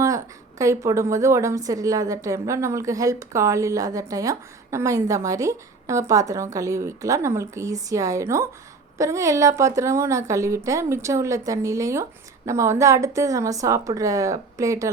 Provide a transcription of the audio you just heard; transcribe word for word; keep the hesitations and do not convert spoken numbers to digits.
கை போடும்போது உடம்பு சரியில்லாத டைமில் நம்மளுக்கு ஹெல்ப்க்கு ஆள் இல்லாத டைம் நம்ம இந்த மாதிரி நம்ம பாத்திரம் கழுவி வைக்கலாம், நம்மளுக்கு ஈஸியாக ஆகிடும். பாருங்க, எல்லா பாத்திரமும் நான் கழுவிட்டேன். மிச்சம் உள்ள தண்ணியிலையும் நம்ம வந்து அடுத்து நம்ம சாப்பிட்ற பிளேட்டெல்லாம்.